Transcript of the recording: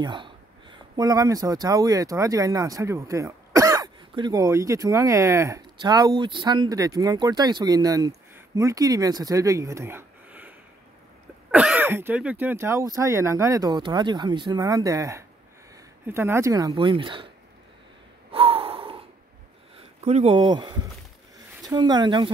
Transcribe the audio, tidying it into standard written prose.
올라가면서 좌우에 도라지가 있나 살펴볼게요. 그리고 이게 중앙에 좌우 산들의 중간 꼴짜기 속에 있는 물길이면서 절벽이거든요. 절벽 저는 좌우 사이에 난간에도 도라지가 한 있을 만한데 일단 아직은 안 보입니다. 그리고 처음 가는 장소.